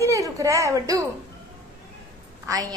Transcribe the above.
नहीं रुक रहा है बड्डू। आई।